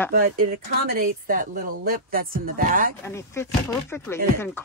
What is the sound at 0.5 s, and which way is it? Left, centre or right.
Speech, right.